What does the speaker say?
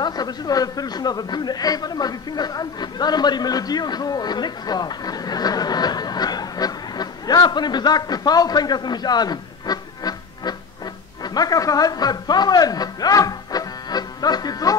Saß da bestimmt noch eine Viertelstunde auf der Bühne. Ey, warte mal, wie fing das an? Sag doch mal die Melodie und so und nix war. Ja, von dem besagten V fängt das nämlich an. Mackerverhalten beim Pfauen. Ja, das geht so.